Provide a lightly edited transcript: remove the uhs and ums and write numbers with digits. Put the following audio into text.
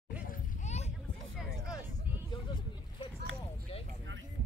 Comes us, we need to catch the ball, okay?